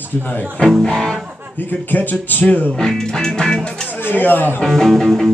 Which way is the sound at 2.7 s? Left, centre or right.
Centre.